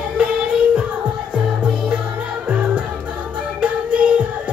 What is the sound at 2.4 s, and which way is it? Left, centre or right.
Music, right.